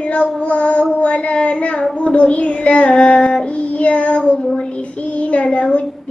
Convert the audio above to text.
الله ولا نعبد إلا إياه مخلصين له.